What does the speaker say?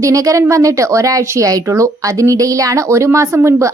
ദിനകരൻ വന്നിട്ട് ഒരാഴ്ചയായിട്ടുള്ളൂ. അതിനിടയിലാണ് ഒരു മാസം മുൻപ്.